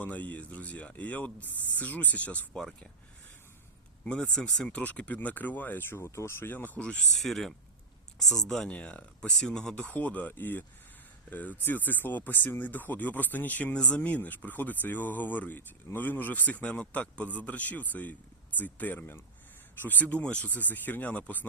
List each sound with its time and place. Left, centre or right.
0.0 s speech: centre
2.6 s speech: centre
4.0 s speech: centre
7.2 s speech: centre
9.7 s speech: left